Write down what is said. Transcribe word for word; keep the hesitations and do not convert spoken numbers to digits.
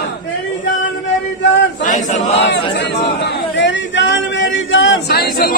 तेरी जान मेरी जान, तेरी जान मेरी जान।